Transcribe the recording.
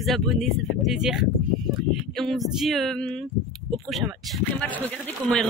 Vous abonner, ça fait plaisir. Et on se dit au prochain match. Après match, regardez comment il